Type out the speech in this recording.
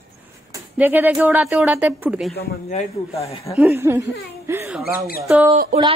देखे देखे उड़ाते उड़ाते फूट गई। मंजा ही टूटा है। तो उड़ा।